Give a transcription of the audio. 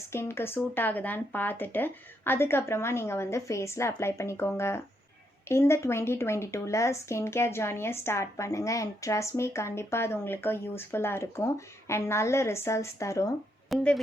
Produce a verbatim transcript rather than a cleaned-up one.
ஸ்கின்க்கு suit ஆகுதான்னு பார்த்துட்டு அதுக்கப்புறமா நீங்கள் வந்து ஃபேஸில் அப்ளை பண்ணிக்கோங்க. இந்த டுவெண்ட்டி டுவெண்ட்டி டூவில் ஸ்கின் கேர் ஜேர்னியை ஸ்டார்ட் பண்ணுங்கள். And trust me, கண்டிப்பாக அது உங்களுக்கு யூஸ்ஃபுல்லாக இருக்கும் அண்ட் நல்ல ரிசல்ட்ஸ் தரும். இந்த.